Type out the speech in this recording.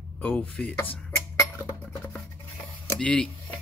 Oh, Fitz. Beauty.